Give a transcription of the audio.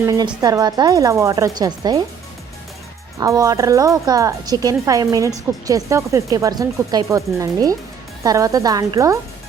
Minutes తర్వాత ఇలా water వచ్చేస్తాయి. ఆ వాటర్లో ఒక chicken 5 minutes cook చేస్తే ఒక 50% కుక్ అయిపోతుందండి. తర్వాత దాంట్లో